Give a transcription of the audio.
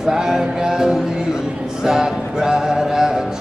Fire got lit inside a bright-eyed.